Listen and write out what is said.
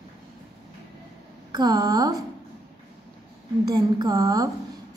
Curve, then curve.